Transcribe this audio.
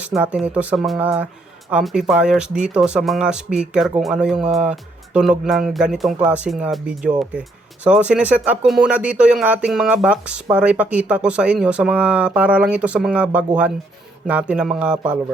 Natin ito sa mga amplifiers dito, sa mga speaker, kung ano yung tunog ng ganitong klaseng videoke. So sineset up ko muna dito yung ating mga box para ipakita ko sa inyo, sa mga para lang ito sa mga baguhan natin na mga followers.